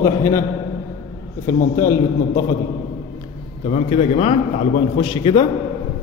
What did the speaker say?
هنا في المنطقة اللي متنضفه دي. تمام كده يا جماعة. تعالوا بقى نخش كده.